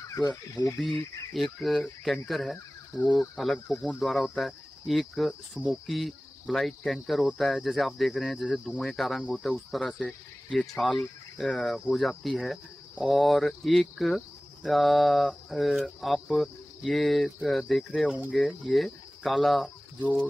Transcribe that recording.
वो भी एक कैंकर है, वो अलग फफूंद द्वारा होता है। एक smoky blight canker होता है, जैसे आप देख रहे हैं, जैसे धुएं का रंग होता है उस तरह से ये छाल हो जाती है। और एक आप ये देख रहे होंगे, ये काला जो